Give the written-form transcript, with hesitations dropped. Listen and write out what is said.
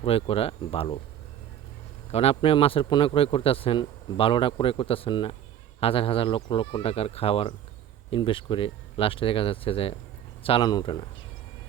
ক্রয় করা ভালো। কারণ আপনি মাছের পোনা ক্রয় করতেছেন, ভালোটা ক্রয় করতেছেন না, হাজার হাজার লক্ষ লক্ষ টাকার খাবার ইনভেস্ট করে লাস্টে দেখা যাচ্ছে যে চালান ওঠে না।